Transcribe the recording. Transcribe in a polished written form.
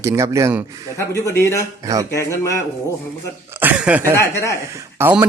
กินครับเรื่อง แต่ถ้าประยุทธ์ก็ดีนะครับ แจกเงินมาโอ้โหมันก็ใช้ได้ใช้ได้ เอามัน